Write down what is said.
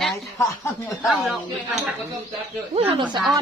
อุ้ย เราสะออน